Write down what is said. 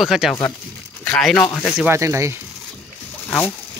เขาเจ้าก็ขายเนาะ จักสิว่าจั่งใด เอา